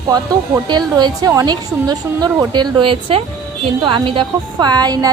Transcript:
কত হোটেল রয়েছে, অনেক সুন্দর সুন্দর হোটেল রয়েছে। কিন্তু আমি দেখো ফাইনালি।